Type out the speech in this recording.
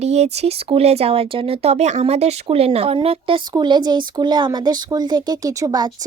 বেরিয়েছি স্কুলে যাওয়ার জন্য। তবে আমাদের স্কুলে না, অন্য একটা স্কুলে, যেই স্কুলে আমাদের স্কুল থেকে কিছু বাচ্চা।